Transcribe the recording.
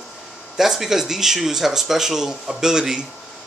That's because these shoes have a special ability.